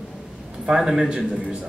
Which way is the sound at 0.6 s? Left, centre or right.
Centre.